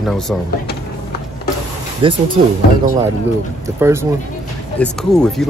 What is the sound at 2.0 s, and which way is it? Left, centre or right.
Speech, centre.